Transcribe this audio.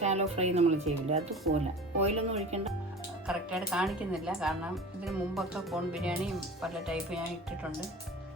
Shallow fry നമ്മൾ ചെയ്യില്ല, അതുപോലെ ഓയിലൊന്നും ഒഴിക്കേണ്ട. കറക്റ്റായിട്ട് കാണിക്കുന്നില്ല, കാരണം ഇതിന് മുമ്പൊക്കെ കോൺ ബിരിയാണിയും പല ടൈപ്പ് ഞാൻ ഇട്ടിട്ടുണ്ട്.